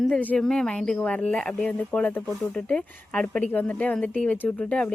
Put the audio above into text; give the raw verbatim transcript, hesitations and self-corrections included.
எந்த விஷயமுமே மைண்டுக்கு வரல. அப்படியே வந்து கோலத்தை போட்டு விட்டுட்டு அடுப்படிக்கு வந்துட்டு வந்து டீ வச்சு விட்டுட்டு அப்படியே.